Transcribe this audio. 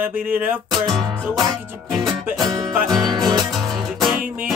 I beat it up first. So why could you pick up and fighting worse? The game.